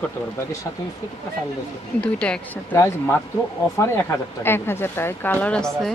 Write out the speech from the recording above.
করতে পারবে, ব্যাগের সাথে ইউজ করতে পারবে, আলাদা ইউজ করতে পারবে। দুইটা একসাথে। প্রাইস মাত্র অফারে 1000 টাকা। 1000 টাকা। কালার আছে।